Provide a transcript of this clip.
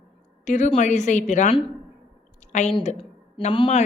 Thirumazhisai பிரான். 5.